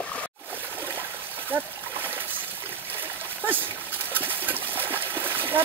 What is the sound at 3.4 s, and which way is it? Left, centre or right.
Dog, right.